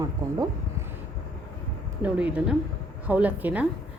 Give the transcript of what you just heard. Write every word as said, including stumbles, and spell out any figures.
ಮಾಡಿಕೊಂಡು ನೋಡಿ, ಇದನ್ನು ಅವಲಕ್ಕಿನ.